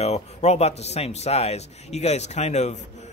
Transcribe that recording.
We're all about the same size. You guys kind of.